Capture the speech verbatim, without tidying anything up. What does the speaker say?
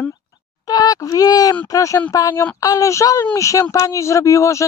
Tak, wiem, proszę panią, ale żal mi się pani zrobiło, że